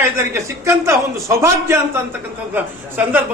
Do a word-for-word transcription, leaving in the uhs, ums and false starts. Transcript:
ಇದರಿಗೆ ಸಿಕ್ಕಂತಹ ಒಂದು ಸೌಭಾಗ್ಯ ಅಂತ ಅಂತಕ್ಕಂಥದ್ದು ಸಂದರ್ಭ.